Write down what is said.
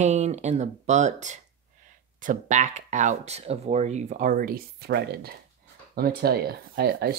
Pain in the butt to back out of where you've already threaded. Let me tell you, I